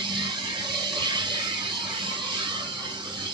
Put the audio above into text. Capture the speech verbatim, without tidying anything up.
(no speech)